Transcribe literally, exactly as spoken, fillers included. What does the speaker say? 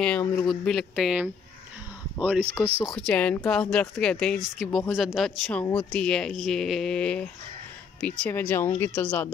हैं, अमरूद भी लगते हैं। और इसको सुख चैन का दरख्त कहते हैं, जिसकी बहुत ज़्यादा छाँव होती है। ये पीछे मैं जाऊंगी तो ज़्यादा।